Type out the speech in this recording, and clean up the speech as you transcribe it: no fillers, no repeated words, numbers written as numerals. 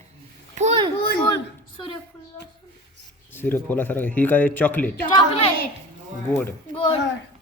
फुल. फुल, सूर्यफूल. सूर्यफुलासारखं. ही काय? Chocolate. Chocolate. गोड. गोड.